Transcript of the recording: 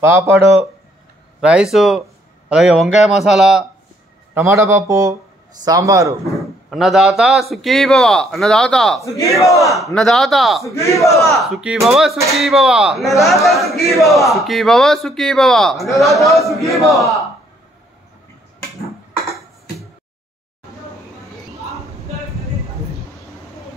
పాపడు, rice, అలాగే వంకాయ మసాలా, టమాటా పప్పు, సాంబారు. అన్నదాత సుఖీభవ, అన్నదాత అన్నదాత సుఖీభవ, సుఖీభవ, సుఖీభవ, సుఖీభవ.